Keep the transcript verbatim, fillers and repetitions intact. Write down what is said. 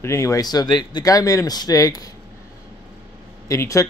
But anyway, so the, the guy made a mistake, and he took